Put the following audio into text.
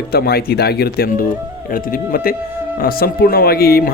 ಮಾಹಿತಿ ಇದಾಗಿರುತ್ತೆ ಎಂದು ಹೇಳ್ತಿದ್ದೀವಿ. ಮತ್ತು ಸಂಪೂರ್ಣವಾಗಿ.